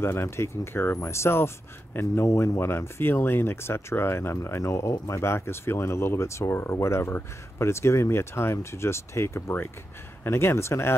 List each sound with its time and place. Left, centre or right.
0.0 s speech: left